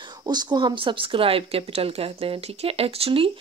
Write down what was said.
उसको हम subscribe capital कहते हैं, ठीक है। एक्चुअली।